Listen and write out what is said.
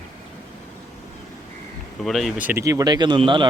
ഇവിടെ ശരിക്കും ഇവിടെയൊക്കെ നിന്നാലാണ്.